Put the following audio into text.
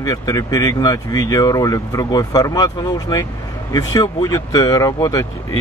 Конвертере перегнать видеоролик в другой формат, в нужный, и все будет работать.